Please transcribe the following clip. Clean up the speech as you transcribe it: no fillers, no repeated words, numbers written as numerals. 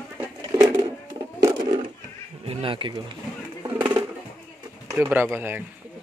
Enak itu. Itu berapa sayang?